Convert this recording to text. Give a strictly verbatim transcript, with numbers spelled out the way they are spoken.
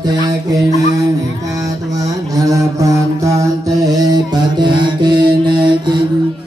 เตเกนะ กาตวาน ลปันตันเตปะเตเกนะจิน